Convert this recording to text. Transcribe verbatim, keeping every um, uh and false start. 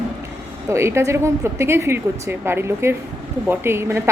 তো এটা যেরকম প্রত্যেকেই ফিল করছে, বাড়ির লোকের তো বটেই, মানে।